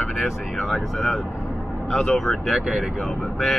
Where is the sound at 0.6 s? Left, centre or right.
Centre.